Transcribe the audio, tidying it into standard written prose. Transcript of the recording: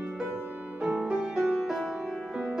(no speech)